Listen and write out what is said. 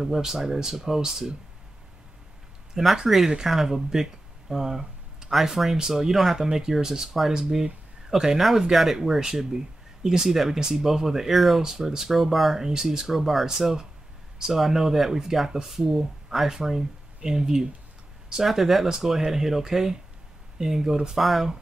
The website that it's supposed to. And I created a kind of a big iframe, so you don't have to make yours as quite as big. Okay, now we've got it where it should be. You can see that we can see both of the arrows for the scroll bar, and you see the scroll bar itself. So I know that we've got the full iframe in view. So after that, let's go ahead and hit OK and go to File.